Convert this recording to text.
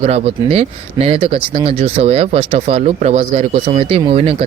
రాబోతుంది. నేనైతే ఖచ్చితంగా చూస్తా భయ్యా. First of all Prabhas గారి కోసం అయితే ఈ మూవీ నేను.